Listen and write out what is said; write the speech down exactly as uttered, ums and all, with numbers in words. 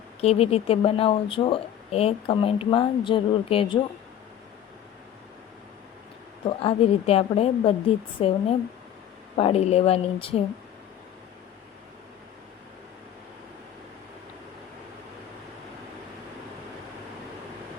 કેવી રીતે બનાવો છો એ કમેન્ટમાં જરૂર કહેજો. તો આવી રીતે આપણે બધી જ સેવને પાડી લેવાની છે.